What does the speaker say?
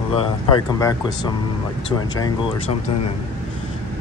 I'll probably come back with some like 2-inch angle or something and